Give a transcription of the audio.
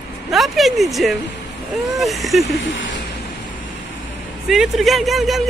Ne yapıyorsun anneciğim? Zeynep dur, gel gel gel.